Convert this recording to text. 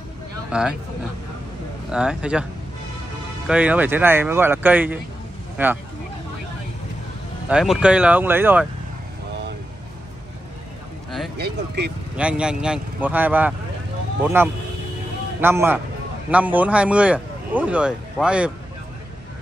Đấy. Đấy, thấy chưa? Cây nó phải thế này mới gọi là cây chứ. Thấy không? Đấy, một cây là ông lấy rồi. Đấy. Nhanh còn kịp. Nhanh nhanh nhanh. 1 2 3 4 5. 5 à. 5 4 20 à. Ôi rồi, quá êm.